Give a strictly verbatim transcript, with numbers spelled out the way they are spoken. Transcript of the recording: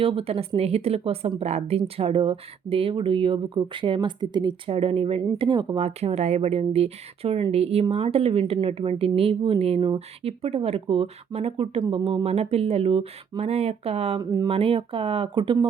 యోబు తన స్నేహితుల కోసం ప్రార్థించాడో దేవుడు యోబుకు క్షేమస్థితినిచ్చాడు అని వెంటనే ఒక వాక్యం రాయబడి ఉంది. చూడండి, ఈ మాటలు వింటున్నటువంటి నీవు నేను ఇప్పటి వరకు మన కుటుంబము, మన పిల్లలు, మన యొక్క మన యొక్క కుటుంబం.